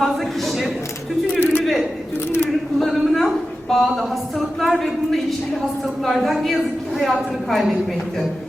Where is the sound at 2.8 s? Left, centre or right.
Centre.